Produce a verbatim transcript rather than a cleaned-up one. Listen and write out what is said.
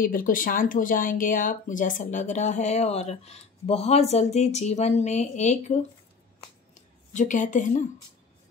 बिल्कुल शांत हो जाएंगे आप, मुझे ऐसा लग रहा है। और बहुत जल्दी जीवन में एक जो कहते हैं ना।